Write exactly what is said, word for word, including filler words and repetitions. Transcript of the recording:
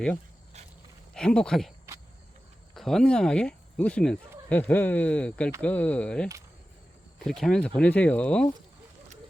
행복하게, 건강하게 웃으면서 허허 끌끌 그렇게 하면서 보내세요.